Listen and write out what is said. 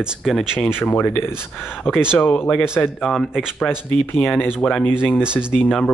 It's going to change from what it is. Okay, so like I said, ExpressVPN is what I'm using. This is the number